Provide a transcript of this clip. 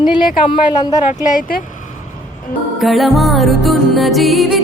అన్ని లేక అమ్మాయిలు అందరూ అట్లే అయితే. కళమారుతున్న జీవితం.